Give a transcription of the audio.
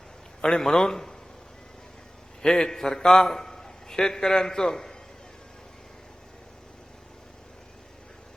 आणि म्हणून हे सरकार शेतकऱ्यांचं.